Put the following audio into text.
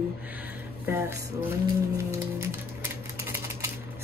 Vaseline.